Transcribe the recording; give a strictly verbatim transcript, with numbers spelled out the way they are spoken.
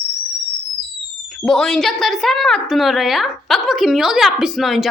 Bu oyuncakları sen mi attın oraya? Bak bakayım, yol yapmışsın oyuncak.